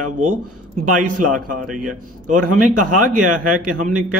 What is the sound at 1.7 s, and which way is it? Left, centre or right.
Speech, centre.